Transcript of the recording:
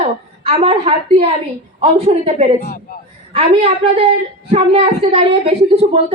আমার হাত দিয়ে আমি অংশ নিতে পেরেছি। আমি আপনাদের সামনে আজকে দাঁড়িয়ে বেশি কিছু বলতে